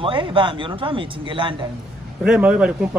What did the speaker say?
Bambi ono twamitinga e London. Rema, webale kumpa.